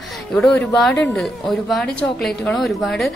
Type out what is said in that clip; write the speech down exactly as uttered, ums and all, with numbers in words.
ഇവിടെ ഒരുപാടുണ്ട്, ഒരുപാട് ചോക്ലേറ്റുകളും ഒരുപാട്.